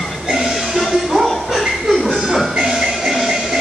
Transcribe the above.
一定好变对龙啊！